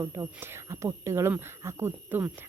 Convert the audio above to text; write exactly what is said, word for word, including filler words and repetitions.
കേട്ടോ. ആ പൊട്ടുകളും ആ കുത്തും.